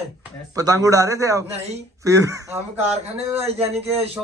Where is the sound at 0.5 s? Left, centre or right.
Centre.